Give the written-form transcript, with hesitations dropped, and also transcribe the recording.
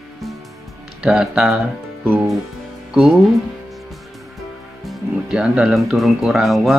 Data buku, kemudian dalam turun Kurawa.